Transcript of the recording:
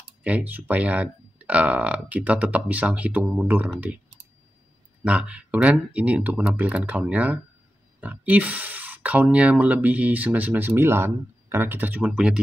Oke, supaya kita tetap bisa hitung mundur nanti. Nah, kemudian ini untuk menampilkan count-nya. Nah, if count-nya melebihi 999, karena kita cuma punya